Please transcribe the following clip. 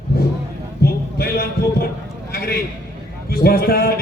पैलवान पोपट आगरे कुस्ती. वस्ताद.